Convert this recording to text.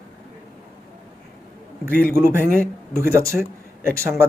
গ্রিলগুলো ভেঙে ঢুকে যাচ্ছে এক সাংবাদিক।